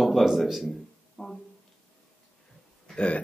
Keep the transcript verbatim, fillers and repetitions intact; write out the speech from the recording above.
Toplarız hepsini. Evet.